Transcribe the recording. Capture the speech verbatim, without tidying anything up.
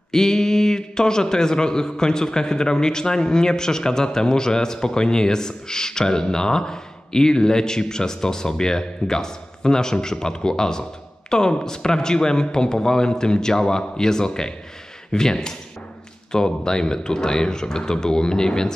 I to, że to jest końcówka hydrauliczna, nie przeszkadza temu, że spokojnie jest szczelna i leci przez to sobie gaz. W naszym przypadku azot. To sprawdziłem, pompowałem tym, działa, jest ok. Więc to dajmy tutaj, żeby to było mniej więcej.